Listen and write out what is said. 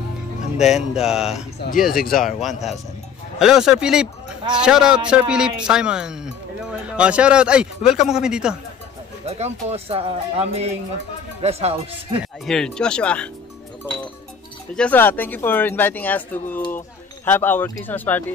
And then the GSXR 1000. Hello, Sir Philip. Shout out, Sir Philip Simon. Hello, hello. Oh, shout out. Ay, welcome mo kami dito. Welcome po sa aming rest house. I hear Joshua. Hello po. Sir Joshua, thank you for inviting us to have our Christmas party.